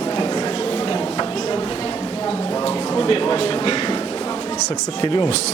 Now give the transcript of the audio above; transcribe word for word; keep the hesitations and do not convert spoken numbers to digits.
Sık sık geliyor musun?